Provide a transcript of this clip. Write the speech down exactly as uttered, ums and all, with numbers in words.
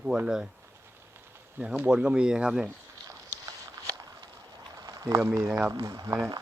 ควรเลย เนี่ยข้างบนก็มีนะครับเนี่ย นี่ก็มีนะครับเนี่ยเห็นไหมเนี่ย